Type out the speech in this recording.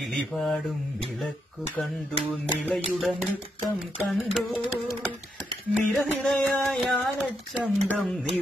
കിളിപാടും വിളക്കു കണ്ടു, നിളയുടെ നൃത്തം കണ്ടു, നിരനിരയായ ആനച്ചന്തം.